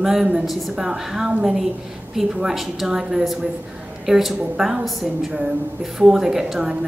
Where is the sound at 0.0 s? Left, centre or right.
Centre.